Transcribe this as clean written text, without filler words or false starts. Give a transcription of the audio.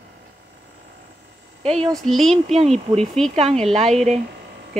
Ellos limpian y purifican el aire que